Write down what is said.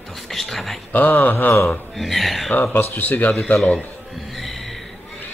Lorsque je travaille. Ah, ah. Ah, parce que tu sais garder ta langue.